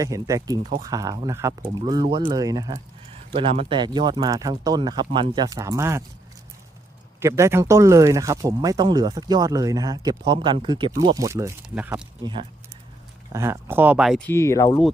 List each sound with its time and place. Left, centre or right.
0.0 s speech: centre
7.2 s speech: centre
12.2 s speech: right; by 14.2 s centre
14.3 s speech: centre